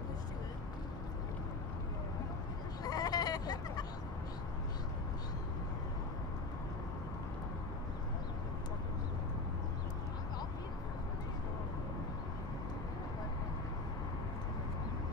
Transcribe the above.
Pushed you in.